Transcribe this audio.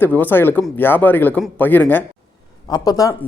விவசாயிகளுக்கும் வியாபாரிகளுக்கும் பகிருங்க. அப்போ தான்.